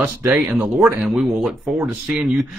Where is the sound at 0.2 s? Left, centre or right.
Right.